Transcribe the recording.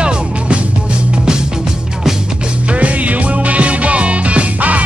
Say you will when you won't.